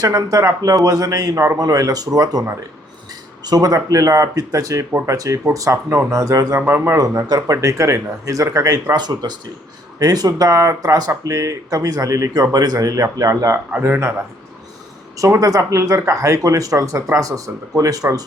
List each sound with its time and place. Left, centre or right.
0.0 s speech: right
3.4 s speech: right
4.9 s speech: right
5.1 s speech: right
6.6 s speech: centre
6.8 s speech: right
12.3 s speech: right
13.8 s speech: right
15.2 s speech: right